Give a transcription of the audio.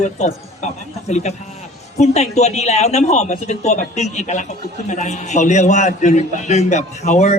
จบแบบว่าบุคลิกภาพ คุณแต่งตัวดีแล้วน้ำหอมมันจะเป็นตัวแบบดึงเอกลักษณ์ของคุณขึ้นมาได้ เขาเรียกว่าดึงดึงแบบ power.